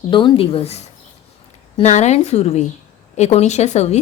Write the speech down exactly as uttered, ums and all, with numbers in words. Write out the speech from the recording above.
दोन दिवस. नारायण सुर्वे, एकोणीसशे सव्वीस.